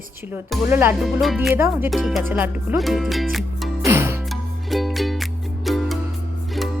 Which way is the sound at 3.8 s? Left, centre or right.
Centre.